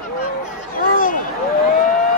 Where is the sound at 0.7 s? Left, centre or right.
Left.